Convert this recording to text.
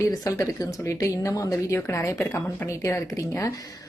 Result இருக்குன்னு சொல்லிட்டு இன்னமும் அந்த வீடியோக்கு நிறைய பேர் கமெண்ட் பண்ணிகிட்டே தான் இருக்கிறீங்க.